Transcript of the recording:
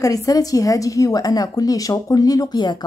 رسالتي هذه وأنا كل شوق للقياك.